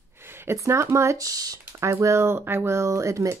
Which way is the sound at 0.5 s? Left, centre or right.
Right.